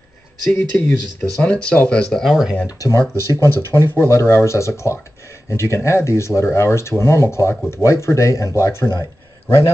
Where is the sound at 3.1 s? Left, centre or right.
Left.